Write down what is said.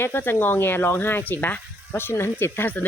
ก็จะงอแงร้องไห้จริงปะเพราะฉะนั้นจิตใต้สำนึก